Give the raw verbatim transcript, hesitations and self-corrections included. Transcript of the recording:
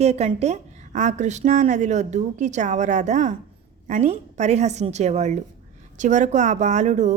కంటే ఆ కృష్ణానదిలో దూకి చావరాదా అని పరిహసించేవాళ్ళు. చివరకు ఆ బాలుడు.